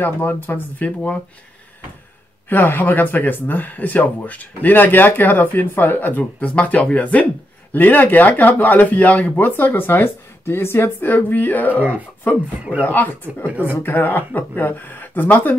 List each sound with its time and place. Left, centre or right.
0.0 s speech: left
0.8 s speech: left
2.5 s speech: left
11.7 s speech: right
12.8 s speech: left